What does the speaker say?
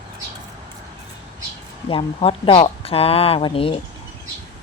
ยำฮอทดอกค่ะวันนี้